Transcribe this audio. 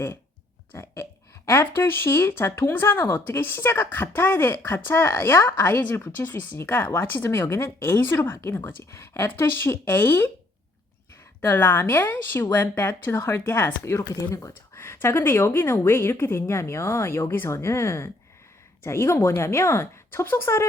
자, after she, 자, 동사는 어떻게 시제가 같아야 돼, 같아야 ing를 붙일 수 있으니까 watched면 여기는 ate로 바뀌는 거지. After she ate the ramen, she went back to her desk. 이렇게 되는 거죠. 자, 근데 여기는 왜 이렇게 됐냐면 여기서는 자, 이건 뭐냐면 접속사를